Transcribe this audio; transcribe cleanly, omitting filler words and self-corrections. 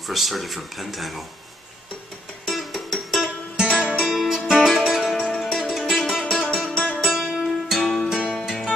First starting from pentangle.